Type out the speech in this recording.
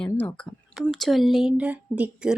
നോക്കാം. അപ്പം ചൊല്ലേണ്ട ദിക്ർ.